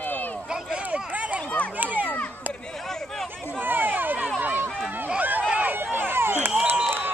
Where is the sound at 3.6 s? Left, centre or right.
Right.